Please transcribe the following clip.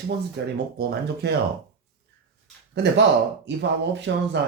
10온스짜리 먹고 만족해요. 근데 but if our options are